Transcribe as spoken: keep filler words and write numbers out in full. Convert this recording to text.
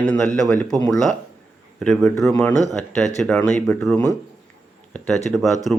നല്ല വലിപ്പമുള്ള ഒരു ബെഡ്റൂമാണ്. അറ്റാച്ച്ഡ് ആണ് ഈ bedroom. Attached bathroom.